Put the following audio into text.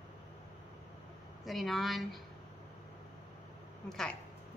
39. Okay.